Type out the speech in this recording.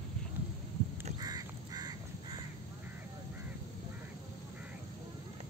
(no speech)